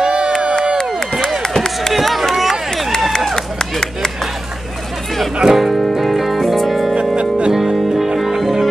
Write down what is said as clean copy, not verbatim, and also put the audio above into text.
You should do that more often.